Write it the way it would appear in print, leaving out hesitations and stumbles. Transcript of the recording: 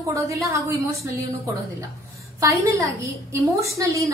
ಕೊಡೋದಿಲ್ಲ ಹಾಗೂ ಇಮೋಷನಲಿನೂ ಕೊಡೋದಿಲ್ಲ. ಫೈನಲ್ ಆಗಿ ಇಮೋಷನಲಿ.